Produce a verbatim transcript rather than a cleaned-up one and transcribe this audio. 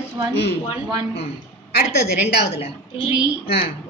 One. ம். One. ம். அடுத்தது ரெண்டாவதுல? Three. ஆ.